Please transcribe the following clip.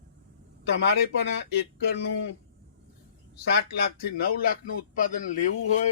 તમારે પણ એકરનું 7 લાખથી 9 લાખનું ઉત્પાદન લેવું હોય.